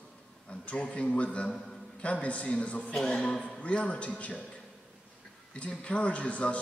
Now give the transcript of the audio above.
And talking with them can be seen as a form of reality check. It encourages us.